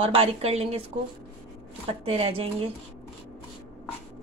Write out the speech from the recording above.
और बारीक कर लेंगे इसको, तो पत्ते रह जाएंगे।